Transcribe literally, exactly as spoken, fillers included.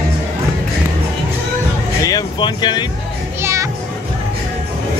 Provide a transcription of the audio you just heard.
Are you having fun, Kennedy? Yeah.